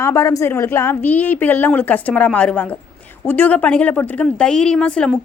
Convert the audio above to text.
வியாபாரம் செய்கிறவங்களுக்குலாம் விஐபிகள்லாம் உங்களுக்கு கஸ்டமராக மாறுவாங்க. உத்தியோக பணிகளை பொறுத்த வரைக்கும் தைரியமாக சில முக்கிய